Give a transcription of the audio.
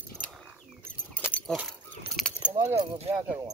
ဟိုသားကြောင့်မြားခက်ကုန်။